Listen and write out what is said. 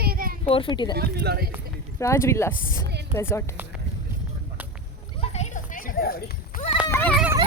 4 feet ಇದೆ. Raj Vilas resort.